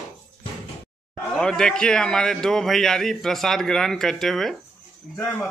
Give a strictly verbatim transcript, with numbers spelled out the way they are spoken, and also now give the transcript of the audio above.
और देखिए हमारे दो भैयारी प्रसाद ग्रहण करते हुए।